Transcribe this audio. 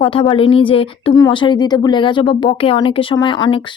কথা বলেনি যে তুমি মশারি দিতে ভুলে গেছো বা বকে অনেকের সময় অনেক।